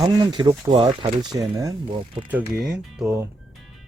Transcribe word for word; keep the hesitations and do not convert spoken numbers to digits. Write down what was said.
성능 기록부와 다를 시에는 뭐 법적인 또.